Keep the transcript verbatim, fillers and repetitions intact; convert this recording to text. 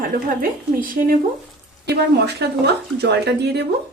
ভালোভাবে মিশিয়ে নেব। এবার মশলা ধোয়া জলটা দিয়ে দেব।